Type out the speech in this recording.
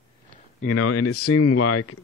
You know, and it seemed like